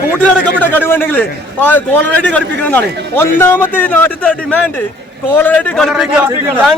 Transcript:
കൂട്ടിലടക്കപ്പെട്ട കടുവ ഉണ്ടെങ്കിൽ കോളറൈഡ് ഘടിപ്പിക്കണമെന്നാണ് ഒന്നാമത്തെ ഈ നാട്ടിലത്തെ ഡിമാൻഡ്. കോളറൈഡ് ഘടിപ്പിക്കുക.